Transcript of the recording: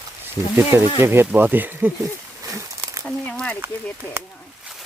สิติดแต่ได้เก็บเห็ดบ่ติ ท่านยังมาได้เก็บเห็ดแถหน่อย